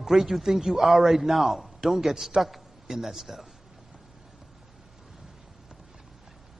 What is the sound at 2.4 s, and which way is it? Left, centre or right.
A man's voice, centre.